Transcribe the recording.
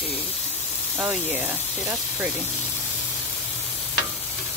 These. Oh yeah, see, that's pretty.